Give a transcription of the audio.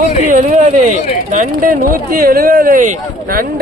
170 நண்டு 170 நண்டு.